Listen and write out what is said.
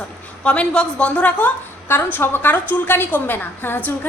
Comment box বন্ধ রাখো, কারণ কারো চুলকানি কমবে না। হ্যাঁ, চুলকানি।